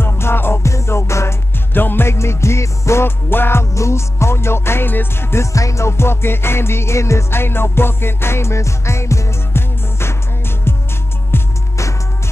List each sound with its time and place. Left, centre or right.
0.0 s music: left
3.7 s music: left
5.4 s music: left
11.3 s music: left